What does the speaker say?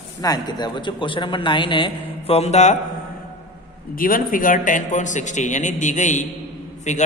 9 की तरफ। बच्चों क्वेश्चन नंबर 9 है, from the given figure 10.16, यानी दी गई फिगर।